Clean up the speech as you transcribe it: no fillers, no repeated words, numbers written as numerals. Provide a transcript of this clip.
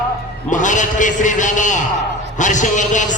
महाराष्ट्र केसरी झाला हर्षवर्धन.